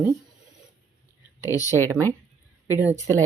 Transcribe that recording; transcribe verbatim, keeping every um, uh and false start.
Taste చేయడమే. Video నచ్చితే.